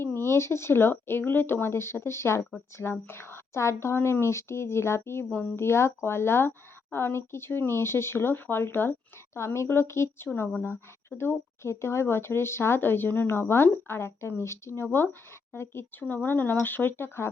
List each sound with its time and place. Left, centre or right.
0.0 s speech: left
9.4 s speech: left
16.0 s speech: left